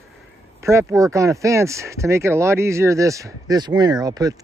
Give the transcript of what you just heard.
Prep work on a fence to make it a lot easier this winter. I'll put